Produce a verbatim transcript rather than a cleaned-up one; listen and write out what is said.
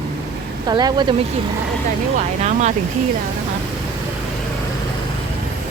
ตอนแรกว่าจะไม่กินนะคะอดใจไม่ไหวนะ มาถึงที่แล้วนะคะ